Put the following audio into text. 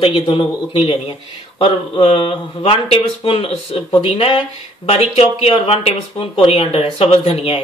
ये दोनों उतनी लेनी है। और 1 टेबलस्पून पुदीना है बारीक चॉप किया, और 1 टेबलस्पून कोरिएंडर है, सब्ज़ धनिया है।